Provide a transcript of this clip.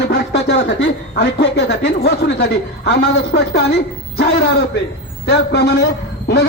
भ्रष्टाचारासाठी आणि ठेक्यासाठी, वसुलीसाठी. हा माझा स्पष्ट आणि जाहीर आरोप आहे. त्याचप्रमाणे नगर.